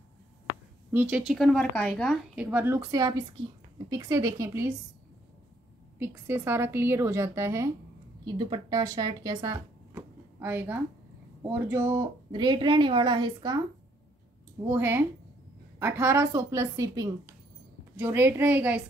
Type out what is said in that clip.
नीचे chicken work आएगा। एक बार लुक से आप इसकी पिक से देखें प्लीज़, पिक से सारा क्लियर हो जाता है कि दुपट्टा शर्ट कैसा आएगा। और जो रेट रहने वाला है इसका वो है 1800 प्लस शिपिंग। जो रेट रहेगा इसका।